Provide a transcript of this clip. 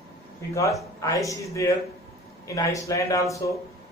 Because ice is there in Iceland also.